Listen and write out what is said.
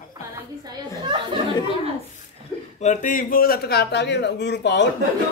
Apalagi saya satu kalimat pas. Berarti Ibu satu kata lagi guru PAUD.